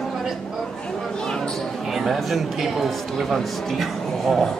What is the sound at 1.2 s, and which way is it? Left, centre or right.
Basketball bounce, centre.